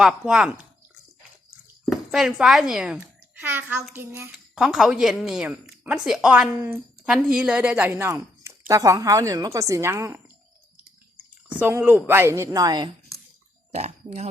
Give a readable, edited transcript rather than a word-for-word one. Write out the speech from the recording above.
อบพร้อม เฟรนช์ฟรายนี่ หาเขากินเนี่ย ของเขาเย็นนี่ มันสิอ่อนทันทีเลยเด้อจ้ะพี่น้อง แต่ของเขานี่มันก็สิยังทรงรูปไว้นิดหน่อยจ้ะ